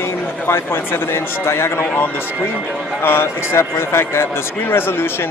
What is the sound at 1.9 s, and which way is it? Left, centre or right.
A man's voice, left.